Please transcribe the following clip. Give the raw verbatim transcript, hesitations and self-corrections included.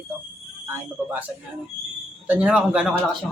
Ito ay mababasag na ano. Kita niyo naman kung gaano kalakas yung